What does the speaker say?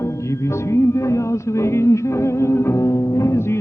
Gibisin beyaz ve ince.